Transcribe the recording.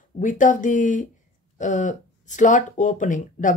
Width of the slot opening.